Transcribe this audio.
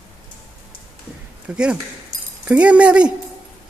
Go get him. Go get him, Mabby.